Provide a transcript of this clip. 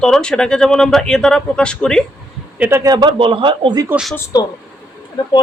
ত্বরণ, সেটাকে যেমন আমরা এ দ্বারা প্রকাশ করি, এটাকে আবার বলা হয় অভিকর্ষজ ত্বরণ। এটা।